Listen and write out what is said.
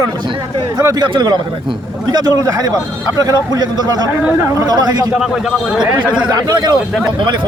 থানার pick up চলে গেল আমাদের। পিক আপ যখন বলছে, হায় রে বাপ, আপনারা কেন? পুলিশ একদম 10-12 জন। আমরা তো অবাক হয়ে গেছি। পুলিশ বলছে যে, আপনারা কেন মোবাইলে?